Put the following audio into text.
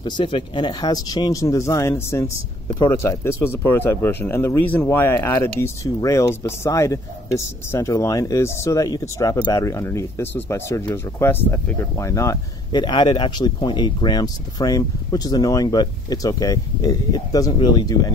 Specific, and it has changed in design since the prototype. This was the prototype version, and the reason why I added these two rails beside this center line is so that you could strap a battery underneath. This was by Sergio's request. I figured why not. It added actually 0.8 grams to the frame, which is annoying, but it's okay. It doesn't really do